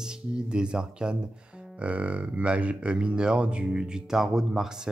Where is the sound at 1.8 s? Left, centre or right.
Right.